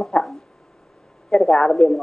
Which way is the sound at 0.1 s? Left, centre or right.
Centre.